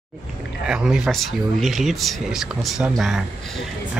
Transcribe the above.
Alors me voici au Lirits et je consomme un